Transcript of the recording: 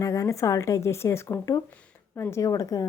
కానీ salt adjust చేసుకుంటూ మంచిగా.